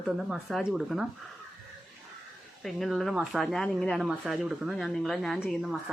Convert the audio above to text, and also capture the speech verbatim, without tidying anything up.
ഒന്ന് മസാജ് കൊടുക്കണം. അപ്പോൾ ഇങ്ങനെയുള്ളൊരു മസാജ്, ഞാൻ ഇങ്ങനെയാണ് മസാജ് കൊടുക്കുന്നത്. ഞാൻ നിങ്ങളെ ഞാൻ ചെയ്യുന്ന മസാജ്.